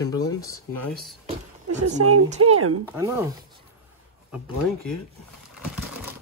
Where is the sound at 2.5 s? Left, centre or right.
Right.